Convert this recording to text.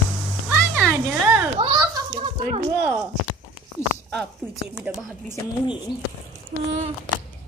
Mana ada? Oh, faham. 22. Ih, apa cikgu dah habis murid ni?